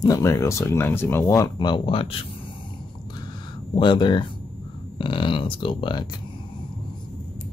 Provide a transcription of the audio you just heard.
There you go. So you can see my watch, weather, and let's go back.